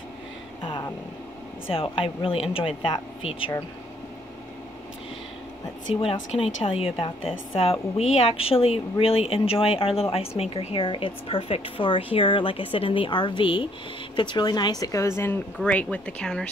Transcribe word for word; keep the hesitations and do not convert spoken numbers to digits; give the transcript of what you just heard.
Um, so I really enjoyed that feature. Let's see, what else can I tell you about this? Uh, we actually really enjoy our little ice maker here. It's perfect for here, like I said, in the R V. Fits really nice. It goes in great with the counter.